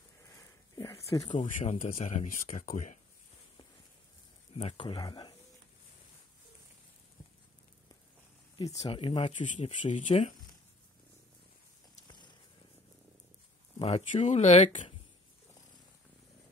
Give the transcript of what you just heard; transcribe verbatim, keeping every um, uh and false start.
Jak tylko usiądę, zaraz mi wskakuje na kolana. I co? I Maciuś nie przyjdzie? Maciulek!